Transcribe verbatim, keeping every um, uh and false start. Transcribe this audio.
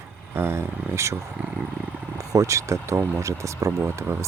Е, Якщо хочете, то можете спробувати вивести.